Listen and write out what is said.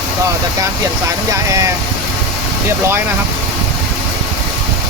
ก็จัดการเปลี่ยนสายน้ำยาแอร์ เรียบร้อยนะครับ